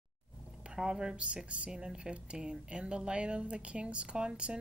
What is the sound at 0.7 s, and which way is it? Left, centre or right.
A woman's voice, centre.